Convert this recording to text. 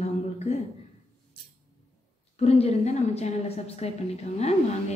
உங்களுக்கு புரிஞ்சிருந்தால் நம்ம சேனலை சப்ஸ்கிரைப் பண்ணிக்கோங்க. வாங்க.